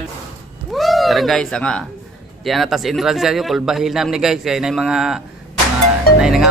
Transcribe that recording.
Tara guys, anga. Di na tas entrance yo kulbahil nam ni guys kay nay mga nay nga.